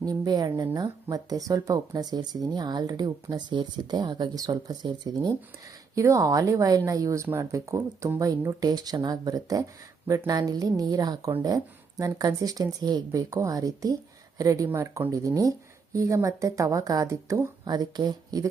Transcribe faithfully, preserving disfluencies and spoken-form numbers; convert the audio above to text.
ನಿಂಬೆ ಹಣ್ಣನ್ನು ಮತ್ತು ಸ್ವಲ್ಪ ಉಪ್ಪನ್ನ ಸೇರಿಸಿದ್ದೀನಿ. ಆಲ್ರೆಡಿ ಉಪ್ಪನ್ನ ಸೇರಿಸಿದ್ದೆ, ಹಾಗಾಗಿ ಸ್ವಲ್ಪ ಸೇರಿಸಿದ್ದೀನಿ. ಇದು ಆಲಿವ್ ಆಯಿಲ್ನ ಯೂಸ್ ಮಾಡಬೇಕು, ತುಂಬ ಇನ್ನೂ ಟೇಸ್ಟ್ ಚೆನ್ನಾಗಿ ಬರುತ್ತೆ. ಬಟ್ ನಾನಿಲ್ಲಿ ನೀರು ಹಾಕ್ಕೊಂಡೆ. ನನ್ನ ಕನ್ಸಿಸ್ಟೆನ್ಸಿ ಹೇಗೆ ಬೇಕೋ ಆ ರೀತಿ ರೆಡಿ ಮಾಡ್ಕೊಂಡಿದ್ದೀನಿ. ಈಗ ಮತ್ತೆ ತವಾ ಕಾದಿತ್ತು, ಅದಕ್ಕೆ ಇದು.